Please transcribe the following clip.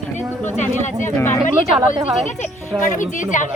দুটো চ্যানেল আছে, আমি বারবারই এটা বলছি, ঠিক আছে? কারণ আমি যে।